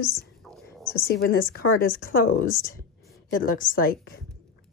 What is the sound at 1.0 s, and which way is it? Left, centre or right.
Speech, left.